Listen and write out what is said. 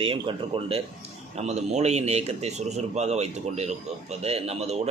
கற்றுக்கொண்டு நமது மூளையின் இயக்கத்தை சுறுசுறுப்பாக வைத்து கொண்டிருப்பது நமது உடல்.